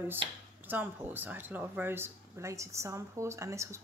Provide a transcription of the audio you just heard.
Rose samples. I had a lot of rose related samples, and this was